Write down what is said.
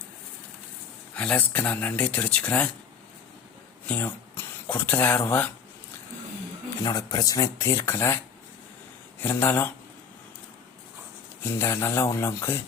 அலெக்ஸ்க்கு நான் நன்றி தெரிவிச்சுக்கிறேன். நீங்கள் கொடுத்தது 1000 ரூபா என்னோடய பிரச்சனை தீர்க்கலை. இருந்தாலும் இந்த நல்ல உள்ளவங்களுக்கு.